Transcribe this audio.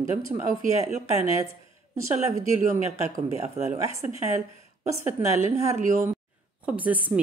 دمتم أوفياء للقناة. إن شاء الله فيديو اليوم يلقاكم بأفضل وأحسن حال. وصفتنا لنهار اليوم خبز السميد.